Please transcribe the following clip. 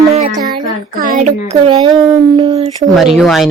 కారకుడై ఉన్నారు. మరియు ఆయన.